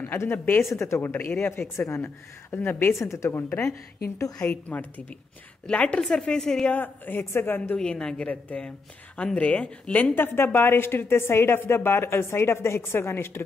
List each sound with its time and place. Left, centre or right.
0.0 s a woman's voice: left
3.0 s a woman's voice: left
4.5 s a woman's voice: left
6.7 s a woman's voice: left
7.8 s speech: centre
10.1 s a woman's voice: left